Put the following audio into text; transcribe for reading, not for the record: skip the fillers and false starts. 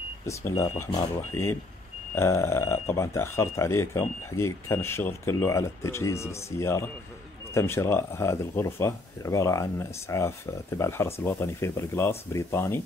بسم الله الرحمن الرحيم. طبعا تأخرت عليكم، الحقيقة كان الشغل كله على التجهيز للسيارة. تم شراء هذه الغرفة، عبارة عن إسعاف تبع الحرس الوطني فيبر جلاس بريطاني.